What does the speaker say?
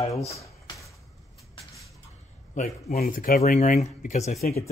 Like one with the covering ring, because I think at